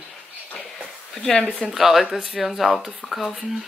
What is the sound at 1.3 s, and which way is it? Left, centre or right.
Speech, left.